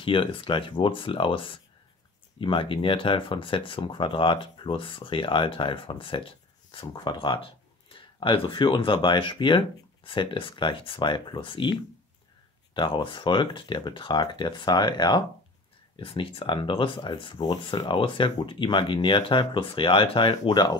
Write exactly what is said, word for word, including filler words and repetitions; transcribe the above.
Hier ist gleich Wurzel aus Imaginärteil von z zum Quadrat plus Realteil von z zum Quadrat. Also für unser Beispiel z ist gleich zwei plus i. Daraus folgt, der Betrag der Zahl r ist nichts anderes als Wurzel aus, ja gut, Imaginärteil plus Realteil oder auch